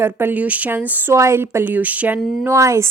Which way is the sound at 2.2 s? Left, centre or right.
Centre.